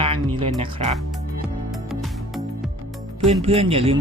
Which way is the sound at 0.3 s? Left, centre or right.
Centre.